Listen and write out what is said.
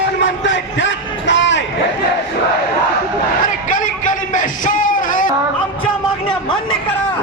म्हणताय देत नाही. अरे, गली गली में शोर है. आमच्या मागण्या मान्य करा.